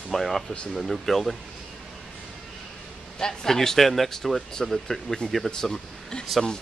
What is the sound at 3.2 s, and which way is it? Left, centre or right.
Speech, centre.